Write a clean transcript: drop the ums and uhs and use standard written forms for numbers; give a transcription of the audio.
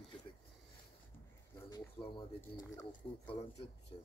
Köpek. Yani oklama dediğim gibi koku falan çok güzel.